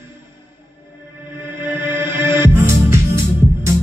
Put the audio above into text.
(no speech)